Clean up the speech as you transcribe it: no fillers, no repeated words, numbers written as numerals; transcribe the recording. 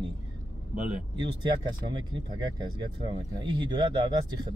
Бале. Ирӯз ту як касро мекунӣ, пага кас дига туро мекунад. Ин ҳидоят дар дасти.